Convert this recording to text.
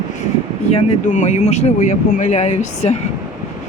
Я не думаю, можливо, я помиляюся.